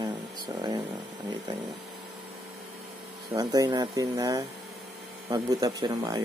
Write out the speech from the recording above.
So, ayan o, nakita niyo. So, antayin natin na mag-boot up siya ng maayos.